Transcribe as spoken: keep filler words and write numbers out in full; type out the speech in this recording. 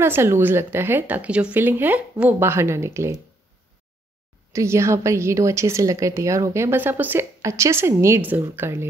सा लूज़ लगता है ताकि जो फिलिंग है वो बाहर ना निकले। तो यहाँ पर ये डो अच्छे से लगकर तैयार हो गया है। बस आप उसे अच्छे से नीड ज़रूर कर लें।